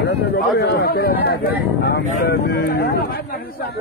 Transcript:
I'm telling you.